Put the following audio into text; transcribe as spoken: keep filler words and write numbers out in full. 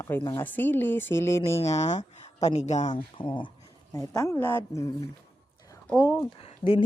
Ako'y mga sili, sili ni nga panigang. Oh, may tanglad. Mm. Og din.